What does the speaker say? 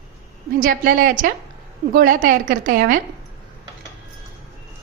म्हणजे आपल्याला याच्या गोळ्या तयार करता याव्या.